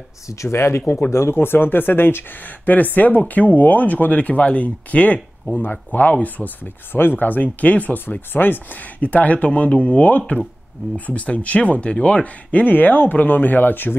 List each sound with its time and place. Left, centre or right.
0.3 s speech: left